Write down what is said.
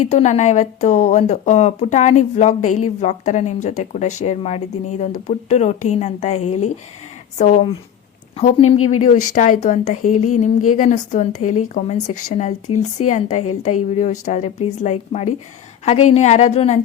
ಇದು ನನ್ನ ಇವತ್ತು ಒಂದು ಪುಟಾಣಿ vlog, daily vlog ಥರ ನಿಮ್ಮ ಜೊತೆ ಕೂಡ ಶೇರ್ ಮಾಡಿದ್ದೀನಿ. ಇದೊಂದು ಪುಟ್ಟ ರೊಟೀನ್ ಅಂತ ಹೇಳಿ. ಸೊ ಹೋಪ್ ನಿಮಗೆ ಈ ವಿಡಿಯೋ ಇಷ್ಟ ಆಯಿತು ಅಂತ ಹೇಳಿ, ನಿಮ್ಗೆ ಹೇಗೆ ಅನ್ನಿಸ್ತು ಅಂತ ಹೇಳಿ ಕಾಮೆಂಟ್ ಸೆಕ್ಷನಲ್ಲಿ ತಿಳಿಸಿ ಅಂತ ಹೇಳ್ತಾ, ಈ ವಿಡಿಯೋ ಇಷ್ಟ ಆದರೆ ಪ್ಲೀಸ್ ಲೈಕ್ ಮಾಡಿ. ಹಾಗೆ ಇನ್ನು ಯಾರಾದರೂ ನನ್ನ